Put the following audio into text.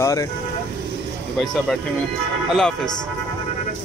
है। ये भाई साहब बैठे हुए हैं। अल्लाह हाफिज़।